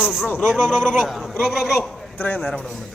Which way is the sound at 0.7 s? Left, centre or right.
Centre.